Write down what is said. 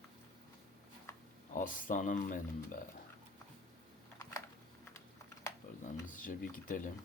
Aslanım benim be. Buradan hızlıca bir gidelim.